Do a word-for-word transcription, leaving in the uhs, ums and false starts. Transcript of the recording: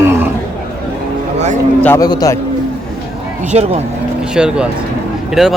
যাবে কোথায়? কিশোরগঞ্জ। কিশোরগঞ্জ। এটার।